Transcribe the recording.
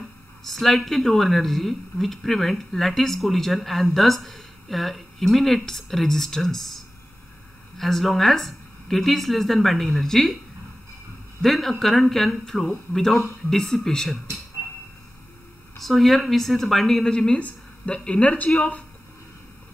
Slightly lower energy which prevent lattice collision and thus eliminates resistance. As long as KT is less than binding energy, then a current can flow without dissipation. So here we say the binding energy means the energy of